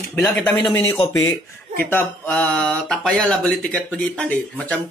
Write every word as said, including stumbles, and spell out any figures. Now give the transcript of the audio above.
Bila kita minum ini kopi, kita uh, tak payahlah beli tiket pergi Itali. Macam.